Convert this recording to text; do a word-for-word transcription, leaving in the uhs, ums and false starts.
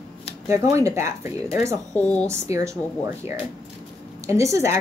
They're going to bat for you. There's a whole spiritual war here. And this is